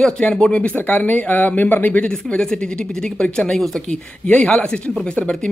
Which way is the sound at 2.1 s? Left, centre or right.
Centre.